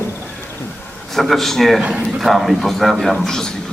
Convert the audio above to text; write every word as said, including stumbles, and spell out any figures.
Serdecznie witam i pozdrawiam wszystkich.